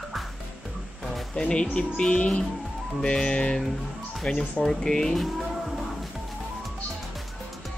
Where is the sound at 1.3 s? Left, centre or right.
Centre.